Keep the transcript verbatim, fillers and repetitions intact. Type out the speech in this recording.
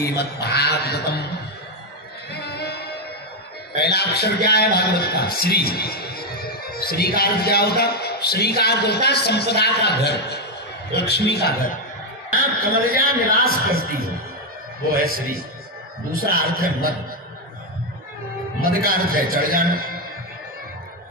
श्रीमद्भागवतम। पहला अक्षर क्या है भागवत का? श्री। श्री का अर्थ क्या होता? श्री का अर्थ होता है संपदा का घर, लक्ष्मी का घर। कमलजा निवास करती हो, वो है श्री। दूसरा अर्थ है मद। मद का अर्थ है चढ़ जाना।